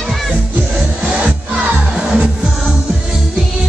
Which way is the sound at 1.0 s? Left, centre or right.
Centre.